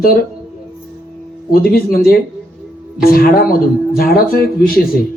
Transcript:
तर उद्बीज म्हणजे झाडामधून, झाडाचा एक विशेष आहे.